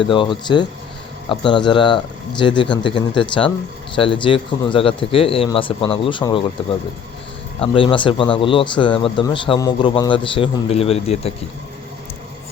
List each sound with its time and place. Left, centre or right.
0.0 s speech: left